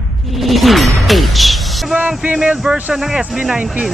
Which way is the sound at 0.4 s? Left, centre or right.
Centre.